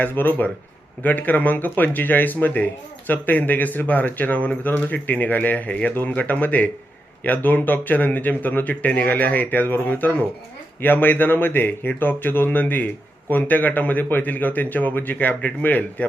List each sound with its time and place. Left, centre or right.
0.0 s speech: left